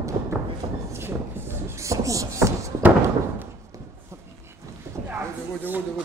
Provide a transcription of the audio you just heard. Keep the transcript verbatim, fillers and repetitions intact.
Good, good, good, good.